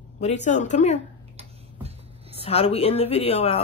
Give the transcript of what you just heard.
What do you tell them? Come here. So how do we end the video out?